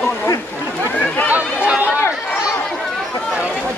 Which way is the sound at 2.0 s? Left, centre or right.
Left.